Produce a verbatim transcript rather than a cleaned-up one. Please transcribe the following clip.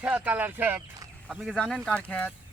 খেত কালার খেত। আপনি কি জানেন কার ক্ষেত?